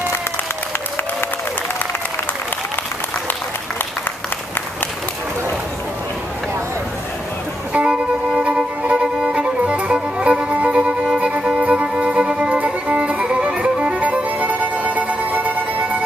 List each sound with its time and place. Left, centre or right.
7.7 s music: centre